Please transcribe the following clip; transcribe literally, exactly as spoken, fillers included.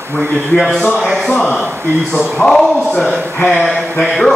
When, if you have son, have son, he's supposed to have that girl.